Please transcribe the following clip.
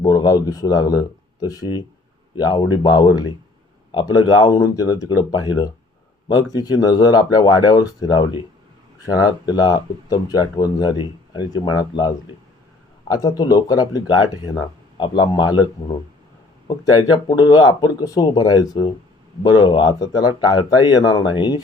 बोरगाव दिसू लागलं तशी ती आवडी बावरली. आपलं गाव म्हणून तिनं तिकडं पाहिलं. मग तिची नजर आपल्या वाड्यावर स्थिरावली. क्षणात तिला उत्तमची आठवण झाली आणि ती मनात लाजली. आता तो लवकर आपली गाठ घेणार, आपला मालक म्हणून. मग त्याच्या पुढं आपण कसं उभं राहायचं? बरं, आता त्याला टाळताही येणार नाही.